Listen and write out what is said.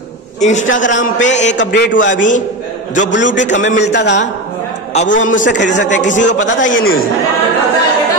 Instagram पे एक update हुआ अभी, जो ब्लू टिक हमें मिलता था अब वो हम उससे खरीद सकते हैं। किसी को पता था ये न्यूज़?